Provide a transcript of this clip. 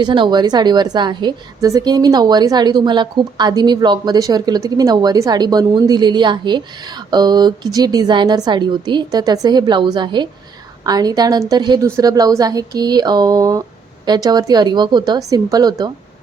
तिच्या नऊवारी साडीवरचा आहे. जसं की मी नऊवारी साडी तुम्हाला खूप आधी मी व्लॉगमध्ये शेअर केलं होतं की मी नऊवारी साडी बनवून दिलेली आहे, की जी डिझायनर साडी होती, तर त्याचं हे ब्लाऊज आहे. आणि त्यानंतर हे दुसरं ब्लाऊज आहे की याच्यावरती अरिवर्क होतं, सिम्पल होतं.